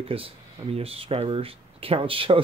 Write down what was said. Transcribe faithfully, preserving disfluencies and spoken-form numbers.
Because, I mean, your subscribers count shows.